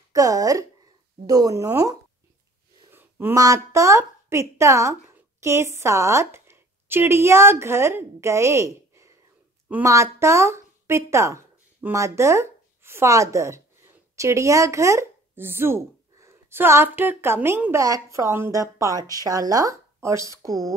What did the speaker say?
कर दोनों माता पिता के साथ चिड़ियाघर गए। माता पिता, मदर फादर, चिड़ियाघर zoo. So after coming back from the Pathshala or school,